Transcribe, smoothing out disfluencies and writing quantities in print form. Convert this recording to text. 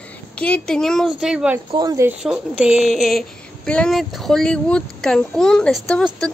Que tenemos del balcón de Planet Hollywood Cancún. Está bastante.